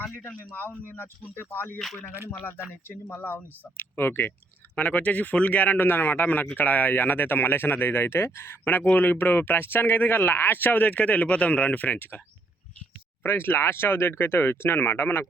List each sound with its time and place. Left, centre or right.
0.2 s speech: left
1.8 s speech: centre
2.3 s speech: left
4.7 s speech: left
13.2 s speech: left